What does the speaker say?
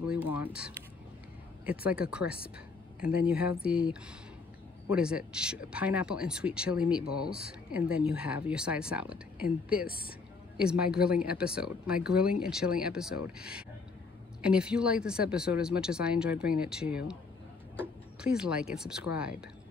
Want. It's like a crisp. And then you have the, what is it, pineapple and sweet chili meatballs. And then you have your side salad. And this is my grilling episode, my grilling and chilling episode. And if you like this episode as much as I enjoyed bringing it to you, please like and subscribe.